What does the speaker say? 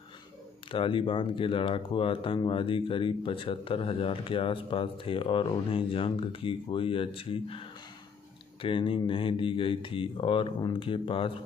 तालिबान के लड़ाकू आतंकवादी करीब 75,000 के आसपास थे और उन्हें जंग की कोई अच्छी ट्रेनिंग नहीं दी गई थी और उनके पास।